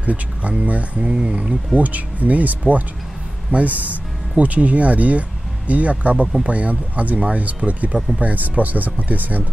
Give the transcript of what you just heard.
Atleticano, não curte nem esporte, mas curte engenharia e acaba acompanhando as imagens por aqui para acompanhar esses processos acontecendo.